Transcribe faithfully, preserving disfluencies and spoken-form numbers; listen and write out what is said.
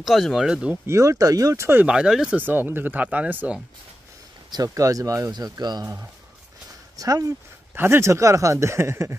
까지 말래도 이월달 이월 초에 많이 달렸었어. 근데 그거 다 따냈어. 저가하지 마요, 저가. 참 다들 저가라 하는데.